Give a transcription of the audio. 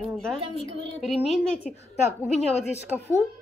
Ну, да. Там же говорят. Ремень найти. Так, у меня вот здесь в шкафу.